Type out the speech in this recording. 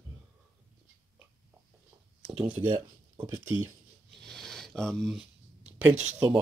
Don't forget, cup of tea. Painter's thumb.